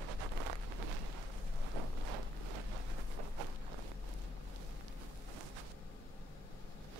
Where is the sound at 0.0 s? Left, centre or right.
Right.